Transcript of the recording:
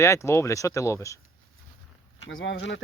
Стоять, ловлять, що ти ловиш? Ми з вами вже на.